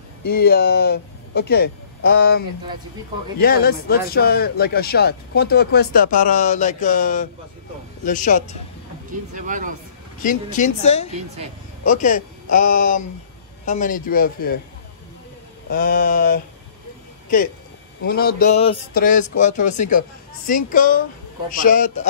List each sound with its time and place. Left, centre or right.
0.2 s speech: left
9.3 s speech: right
10.2 s speech: left
15.7 s speech: left
18.0 s speech: left